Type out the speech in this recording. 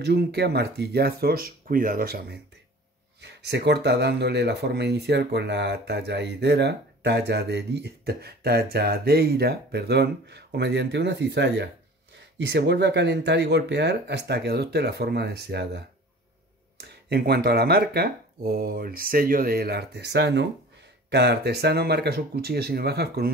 yunque a martillazos cuidadosamente. Se corta dándole la forma inicial con la talladeira, o mediante una cizalla, y se vuelve a calentar y golpear hasta que adopte la forma deseada. En cuanto a la marca o el sello del artesano, cada artesano marca sus cuchillos y navajas con